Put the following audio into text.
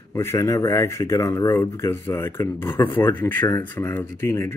which I never actually got on the road because I couldn't afford insurance when I was a teenager.